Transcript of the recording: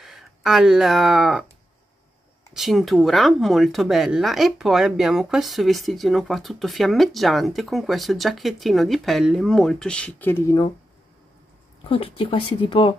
alla cintura, molto bella. E poi abbiamo questo vestitino qua tutto fiammeggiante con questo giacchettino di pelle molto sciccherino, con tutti questi tipo